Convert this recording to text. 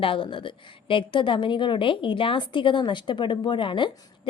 ഉണ്ടാകുന്നത്. രക്തധമനികളുടെ ഇലാസ്തികത നഷ്ടപ്പെടുമ്പോഴാണ്.